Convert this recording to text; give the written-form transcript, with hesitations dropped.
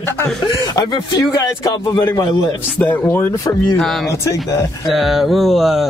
I have a few guys complimenting my lifts that weren't from you. I'll take that. We'll